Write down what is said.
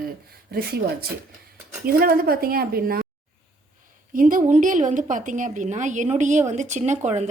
Receive ஆச்சு. இதில் வந்து பார்த்திங்க அப்படின்னா இந்த உண்டியல் வந்து பார்த்திங்க அப்படின்னா என்னுடைய வந்து சின்ன குழந்தை.